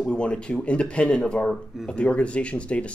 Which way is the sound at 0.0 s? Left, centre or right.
Centre.